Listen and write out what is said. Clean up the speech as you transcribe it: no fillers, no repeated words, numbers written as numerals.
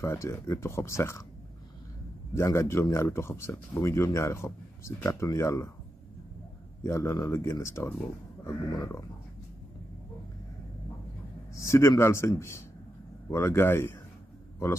Faatiha, wettu xob sex, jàngaat juróom-ñaar wettu xob set ba muy juróom-ñaari xob. Si kàttanu Yàlla, Yàlla na la génn si tawat boobu ak bu mën a doon. Si dem daal sëñ bi wala gaa yi wala.